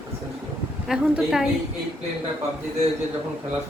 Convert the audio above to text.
এখন তো টাইম। এই প্লেনটা পাবজিতে যে যখন খেলার।